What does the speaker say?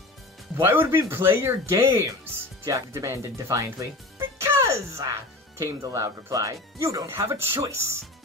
Why would we play your games? Jack demanded defiantly. Because, came the loud reply, you don't have a choice.